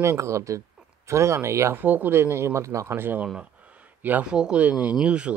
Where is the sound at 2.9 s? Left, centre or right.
Right.